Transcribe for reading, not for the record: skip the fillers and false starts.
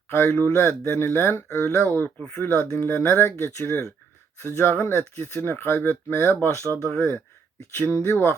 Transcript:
Kaylule denilen öğle uykusuyla dinlenerek geçirir. Sıcağın etkisini kaybetmeye başladığı ikindi.